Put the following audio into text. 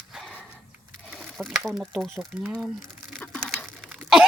Pag ikaw natusok niyan.